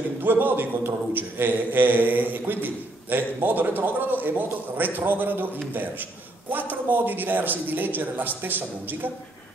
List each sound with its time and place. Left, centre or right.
0.2 s a man's voice: right
6.5 s a man's voice: right